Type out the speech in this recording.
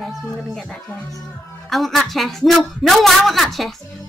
I'm gonna get that chest. I want that chest. No, no, I want that chest.